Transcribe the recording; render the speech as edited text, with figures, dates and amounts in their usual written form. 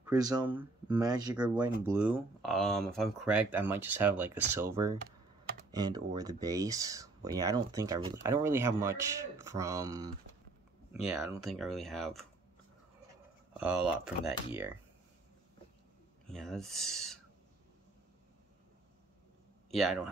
Prizm, Magic Red, White, and Blue. If I'm correct, I might just have like the silver and or the base. But yeah, I don't really have much from, yeah, I don't think I really have a lot from that year. Yeah, that's, yeah, I don't